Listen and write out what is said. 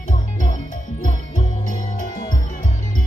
(no speech)